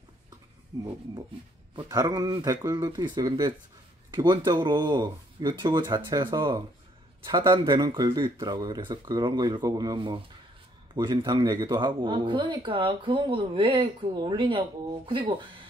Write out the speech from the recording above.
뭐 다른 댓글도 있어요. 근데 기본적으로 유튜브 자체에서 차단되는 글도 있더라고요. 그래서 그런 거 읽어보면 뭐 보신탕 얘기도 하고. 아, 그러니까 그런 거를 왜 올리냐고. 그리고.